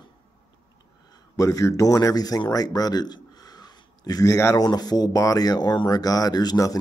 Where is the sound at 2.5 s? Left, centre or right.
Left.